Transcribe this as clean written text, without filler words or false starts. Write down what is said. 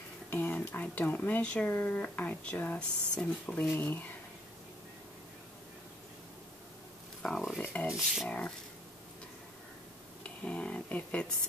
And I don't measure, I just simply follow the edge there. And if it's